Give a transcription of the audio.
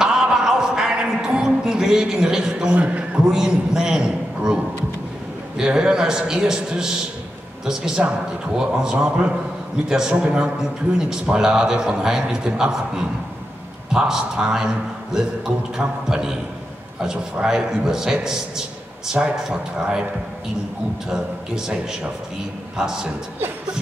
Aber auf einem guten Weg in Richtung Green Man Group. Wir hören als erstes das gesamte Chorensemble mit der sogenannten Königsballade von Heinrich VIII. Pastime with Good Company, also frei übersetzt, Zeitvertreib in guter Gesellschaft, wie passend.